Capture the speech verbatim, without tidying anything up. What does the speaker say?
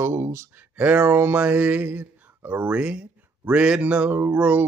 Hair on my head, a red, red nose rose.